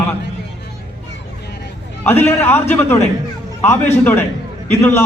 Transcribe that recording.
അതിലേറെ ആർജവത്തോടെ, ആവേശത്തോടെ ഇന്നുള്ള.